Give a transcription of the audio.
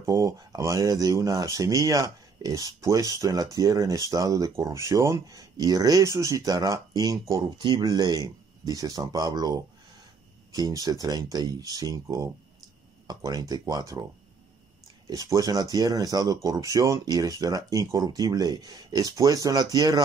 A manera de una semilla, es puesto en la tierra en estado de corrupción y resucitará incorruptible, dice San Pablo 15, 35 a 44. Es puesto en la tierra en estado de corrupción y resucitará incorruptible. Es puesto en la tierra.